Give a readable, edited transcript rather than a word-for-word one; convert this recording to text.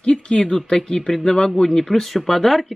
Скидки идут такие предновогодние, плюс еще подарки.